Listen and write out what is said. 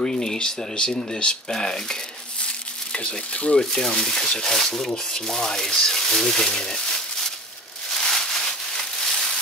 Greenies that is in this bag, because I threw it down because it has little flies living in it.